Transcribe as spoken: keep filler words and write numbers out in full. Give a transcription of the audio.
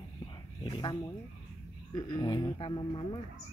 Jadi Pamoy. Mm-mm, pamamama.